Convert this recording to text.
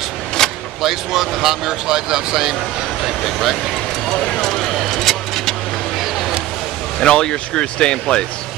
Replace one, the hot mirror slides out, same thing, right? And all your screws stay in place.